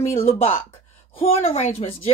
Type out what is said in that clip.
Lubach. Horn arrangements,